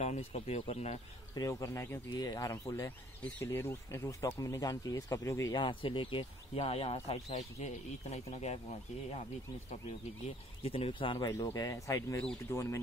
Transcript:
Down इसका प्रयोग करना है क्योंकि ये हार्मफुल है। इसके लिए रूट स्टॉक में नहीं जाना चाहिए। इसका प्रयोग यहाँ से लेके यहाँ साइड साइड से इतना इतना गैप होना चाहिए, यहाँ बीच में इसका प्रयोग कीजिए। जितने भी किसान भाई लोग हैं साइड में रूट जोन में।